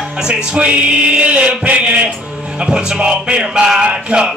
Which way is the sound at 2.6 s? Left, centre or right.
Centre.